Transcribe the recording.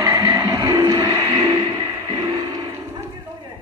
参见老爷。